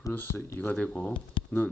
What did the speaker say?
플러스 2가 되고 는.